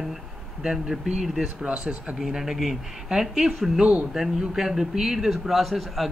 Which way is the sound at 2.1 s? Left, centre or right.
Centre.